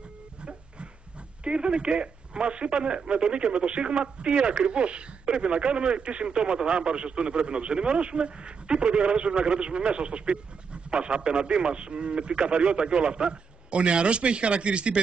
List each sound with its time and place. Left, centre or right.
1.4 s speech: right